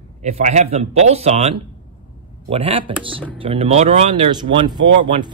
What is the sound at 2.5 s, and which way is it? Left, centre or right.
A man's voice, centre.